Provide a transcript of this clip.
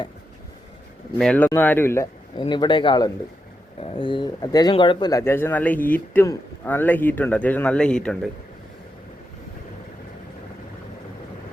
മേളിലൊന്നും ആരുമില്ല. പിന്നെ ഇവിടെയൊക്കെ ആളുണ്ട്. അത്യാവശ്യം കുഴപ്പമില്ല. അത്യാവശ്യം നല്ല ഹീറ്റുണ്ട്. അത്യാവശ്യം നല്ല ഹീറ്റുണ്ട്.